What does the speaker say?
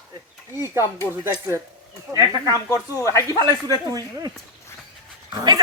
কি কাম করছিস দেখছেন? একটা কাম করছু, হাগি ফালাইছু রে তুই। এই।